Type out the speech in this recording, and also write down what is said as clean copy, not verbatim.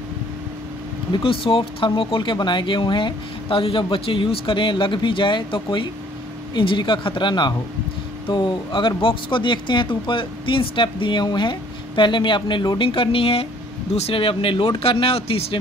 बिल्कुल soft thermocol के बनाए गए हुए हैं ताकि जब बच्चे यूज़ करें लग भी जाए तो कोई इंजरी का ख़तरा ना हो। तो अगर बॉक्स को देखते हैं तो ऊपर 3 स्टेप दिए हुए हैं। पहले में आपने लोडिंग करनी है, दूसरे में आपने लोड करना है और तीसरे।